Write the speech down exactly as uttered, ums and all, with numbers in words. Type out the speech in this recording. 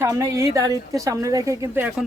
সামনে ঈদ, আর ঈদকে সামনে রেখে কিন্তু এখন।